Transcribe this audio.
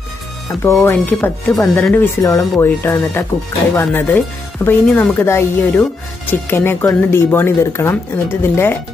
അപ്പോൾ എനിക്ക് 10-12 വിസിലോളം പോയിട്ടോ എന്നിട്ടാണ് കുക്കായി വന്നത്. അപ്പോൾ ഇനി നമുക്കിതാ ഈ ഒരു ചിക്കനൊക്കെ ഒന്ന് ഡീബോൺ ചെയ്തെടുക്കണം. എന്നിട്ട് ഇതിന്റെ